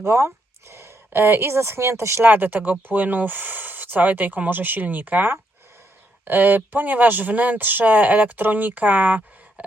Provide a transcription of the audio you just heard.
I zaschnięte ślady tego płynu w całej tej komorze silnika. Ponieważ wnętrze, elektronika.